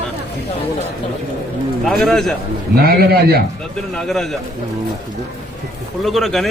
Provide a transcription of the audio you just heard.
Nagaraja. Nagaraja. Daddula Nagaraja. Pullagura Ganesh.